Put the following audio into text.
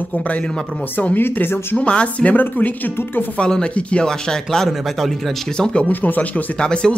Comprar ele numa promoção, 1.300 no máximo. Lembrando que o link de tudo que eu for falando aqui, que eu achar, é claro, né, vai estar o link na descrição, porque alguns consoles que eu citar vai ser.